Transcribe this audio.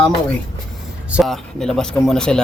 Mamaw eh. So, nilabas ko muna sila.